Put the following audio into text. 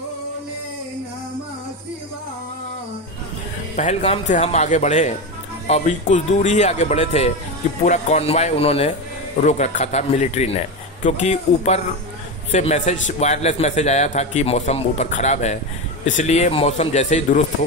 पहलगाम से हम आगे बढ़े, अभी कुछ दूर ही आगे बढ़े थे कि पूरा कॉन्वाय उन्होंने रोक रखा था मिलिट्री ने, क्योंकि ऊपर से message, wireless message आया था कि मौसम ऊपर ख़राब है, इसलिए मौसम जैसे ही दुरुस्त हो।